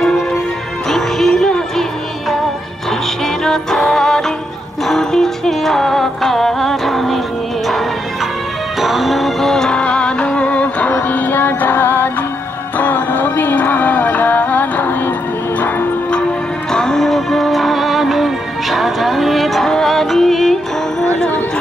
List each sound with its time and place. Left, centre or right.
0.8 s music: centre
3.4 s music: centre
8.8 s music: centre; by 10.9 s left
10.9 s music: left
16.7 s music: centre